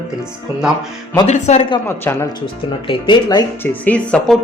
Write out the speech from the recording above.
తెలుసుకుందాం. మొదటిసారిగా మా ఛానల్ చూస్తున్నట్టయితే లైక్ చేసి సపోర్ట్.